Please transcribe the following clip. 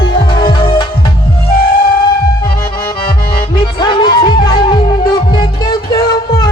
মিছামিছি গাই মিন্দুকে কেউ কেউ।